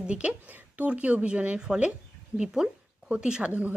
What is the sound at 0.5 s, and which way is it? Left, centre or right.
A woman's voice, right.